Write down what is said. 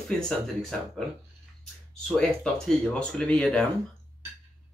Finns sen till exempel. Så 1 av 10, vad skulle vi ge den?